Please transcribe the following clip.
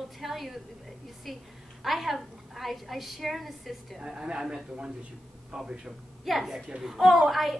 Tell you, you see, I share an assistant. I meant the ones that you publish of Yes. the activities. Oh, I